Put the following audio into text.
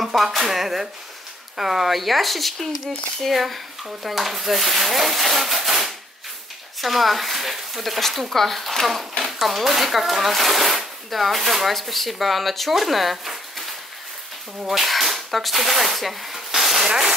Компактная, да. Ящички здесь все. Вот они тут сзади меняются. Сама вот эта штука, комоди, как у нас. Да, давай, спасибо. Она черная. Вот. Так что давайте собирать.